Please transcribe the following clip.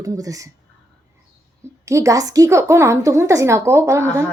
এরকম করতেছে। কি গাছ কি কোন, আমি তো শুনতাছি না, কও ভালো মতন।